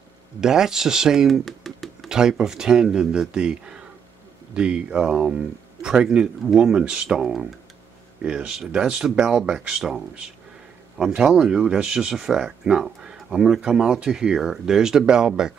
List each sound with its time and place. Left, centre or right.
0.4 s speech: centre
1.2 s a sound: centre
2.0 s speech: centre
8.2 s speech: right
9.8 s speech: centre